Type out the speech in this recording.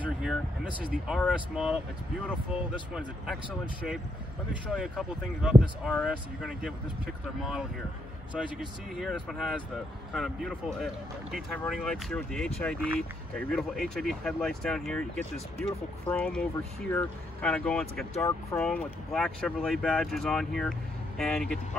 Here, and this is the RS model. It's beautiful. This one's in excellent shape. Let me show you a couple things about this RS that you're going to get with this particular model here. So as you can see here, this one has the kind of beautiful daytime running lights here with the HID. Got your beautiful HID headlights down here. You get this beautiful chrome over here, kind of going, it's like a dark chrome with the black Chevrolet badges on here. And you get the